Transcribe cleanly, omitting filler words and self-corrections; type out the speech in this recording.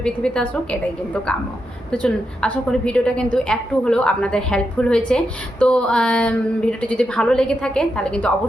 পৃথিবীতে আসুক, এটাই কিন্তু কাম্য। তো চলুন, আশা করি ভিডিওটা কিন্তু একটু হলেও আপনাদের হেল্পফুল হয়েছে। তো ভিডিওটি যদি ভালো লেগে থাকে তাহলে কিন্তু অবশ্যই।